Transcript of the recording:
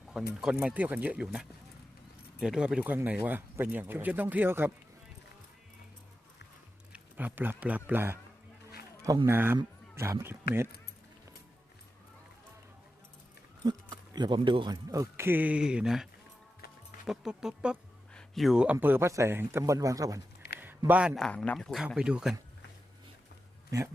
คนมาเที่ยวกันเยอะอยู่นะ เดี๋ยวด้วยไปดูข้างในว่าเป็นอย่างไรชุมชนท่องเที่ยวครับ ปลาปลาปลาปลา ห้องน้ำ30 เมตร เดี๋ยวผมดูก่อน โอเคนะ ปั๊บปั๊บปั๊บปั๊บ อยู่อำเภอพระแสงตำบลวังสวรรค์ บ้านอ่างน้ำผุดเข้าไปดูกัน เนี่ย